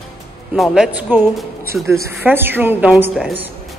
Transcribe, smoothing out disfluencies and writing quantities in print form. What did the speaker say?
Now let's go to this first room downstairs.